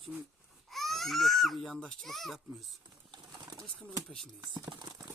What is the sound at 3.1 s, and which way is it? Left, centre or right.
Bird, right.